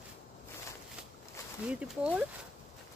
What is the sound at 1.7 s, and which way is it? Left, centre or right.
Speech, centre.